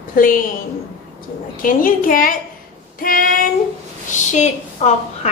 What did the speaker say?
Plane. Okay, now can you get 10 sheet of